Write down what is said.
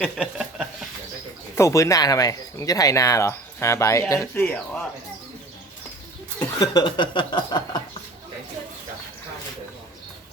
ถูพื้นนาทำไม มึงจะไถนาเหรอหาไบค์ เสียวอ่ะ